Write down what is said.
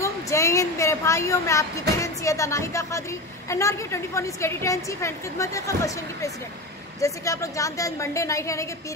जय हिंद मेरे भाइयों, मैं आपकी बहन सैयदा नाहिदा क़ादरी, NRK 24 news के editor in chief and खिदमत खल्क की प्रेसिडेंट। जैसे कि आप लोग जानते हैं, आज मंडे नाइट यानी कि पीर।